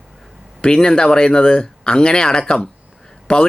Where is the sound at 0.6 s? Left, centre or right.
Left.